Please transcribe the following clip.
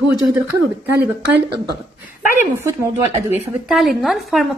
هو جهد القلب، وبالتالي بقل الضغط. بعدين بنفوت موضوع الأدوية، فبالتالي ال non.